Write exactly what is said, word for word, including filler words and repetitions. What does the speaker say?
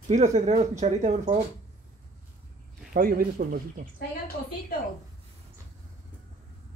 Pilo, se trae las cucharitas, por favor. Fabio, mire su almuercito. Traiga el cosito.